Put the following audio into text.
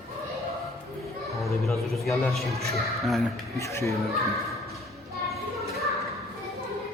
Havada biraz rüzgarlar, her şey uçuyor. Aynen. Hiçbir şey yerler.